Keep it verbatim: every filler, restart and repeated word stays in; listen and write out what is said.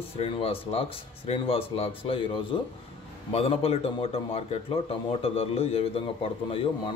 శ్రీనివాస్ లాక్స్. శ్రీనివాస్ లాక్స్లో ఈరోజు మదనపల్లి టమోటా మార్కెట్లో టమోటా ధరలు ఏ విధంగా పడుతున్నాయో మన.